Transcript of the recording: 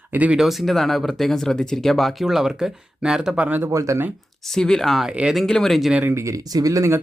ഇത് വിഡോസിന്റെതാണ്, അത് പ്രത്യേകം ശ്രദ്ധിച്ചിരിക്കുക. ബാക്കിയുള്ളവർക്ക് നേരത്തെ പറഞ്ഞതുപോലെ തന്നെ സിവിൽ, ഏതെങ്കിലും ഒരു എഞ്ചിനീയറിംഗ് ഡിഗ്രി, സിവിലിൽ നിങ്ങൾക്ക്.